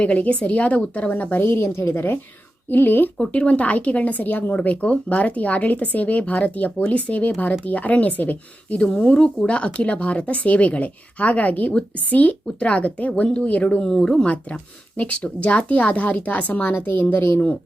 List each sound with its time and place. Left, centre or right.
0.0 s speech: left
2.6 s speech: left
3.2 s speech: left
8.8 s speech: left
14.3 s speech: left
16.7 s a woman's voice: left